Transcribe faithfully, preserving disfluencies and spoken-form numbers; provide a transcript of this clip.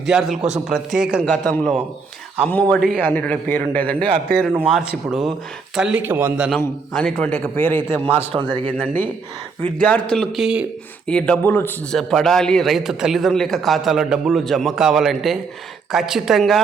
విద్యార్థుల కోసం ప్రత్యేకంగా గతంలో అమ్మఒడి అనేటువంటి పేరు ఉండేదండి. ఆ పేరును మార్చి ఇప్పుడు తల్లికి వందనం అనేటువంటి ఒక పేరు అయితే మార్చడం జరిగిందండి. విద్యార్థులకి ఈ డబ్బులు పడాలి, రైతు తల్లిదండ్రుల యొక్క ఖాతాలో డబ్బులు జమ కావాలంటే ఖచ్చితంగా.